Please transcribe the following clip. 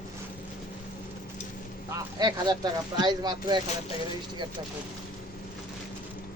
1000 টাকা প্রাইস, মাত্র 1000 টাকা। স্টিকারটা খুব।